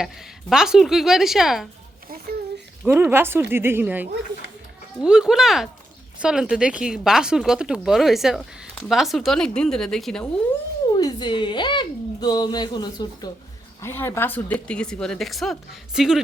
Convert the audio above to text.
বাছুর কই গো দিশা? গরুর বাছুর দি দেখি নাই। উই কোনা, চলেন তো দেখি বাছুর কতটুকু বড় হয়েছে। বাছুর তো অনেক দিন ধরে দেখি না। উই যে একদম এখনো ছোট্ট। হাই হাই, বাছুর দেখতে গেছি পরে দেখছ সিকিউরিটি।